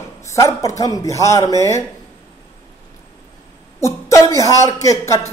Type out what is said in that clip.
सर्वप्रथम बिहार में उत्तर बिहार के